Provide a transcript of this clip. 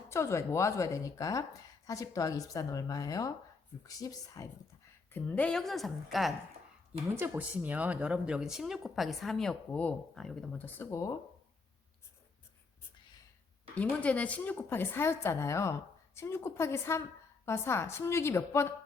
합쳐줘야, 모아줘야 되니까 40 더하기 24는 얼마예요? 64입니다. 근데 여기서 잠깐 이 문제 보시면 여러분들 여기 16 곱하기 3이었고, 아, 여기다 먼저 쓰고, 이 문제는 16 곱하기 4였잖아요. 16 곱하기 3과 4, 16이 몇 번?